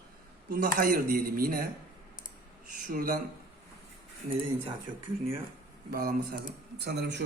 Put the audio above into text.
Bunda hayır diyelim yine. Şuradan neden internet yok görünüyor? Bağlanması lazım. Sanırım şu.